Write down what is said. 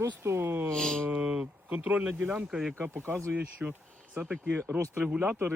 Просто контрольна ділянка, яка показує, що все-таки рост регулятори.